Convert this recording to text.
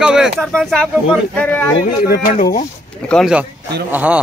सरपंच साहब को रिफंड होगा कौन सा? हाँ।